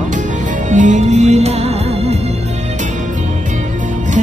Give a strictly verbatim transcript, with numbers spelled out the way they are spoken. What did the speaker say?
女郎。